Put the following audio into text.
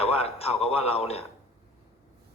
ว่าเท่ากับว่าเราเนี่ย